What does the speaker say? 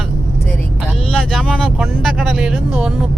சரிக்கா. எல்லா ஜாமானும் கொண்ட கடலையிலேருந்து ஒன்று.